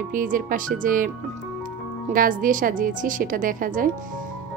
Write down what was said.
ব্রিজের পাশে যে গাছ দিয়ে সাজিয়েছি সেটা দেখা যায়।